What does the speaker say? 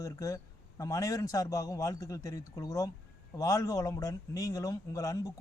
நம் அனைவரின் சார்பாகவும் வாழ்த்துக்கள் தெரிவித்துக் கொள்கிறோம். வாழ்க வளமுடன். நீங்களும் உங்கள் அன்பு.